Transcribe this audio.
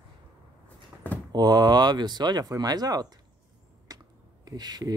Ó, viu só? Já foi mais alto. Que cheio.